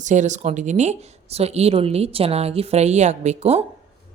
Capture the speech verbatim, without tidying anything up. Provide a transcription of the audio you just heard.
ಸೇರಿಸ್ಕೊಂಡಿದ್ದೀನಿ. So ಈರುಳ್ಳಿ ಚೆನ್ನಾಗಿ fry ಆಗಬೇಕು.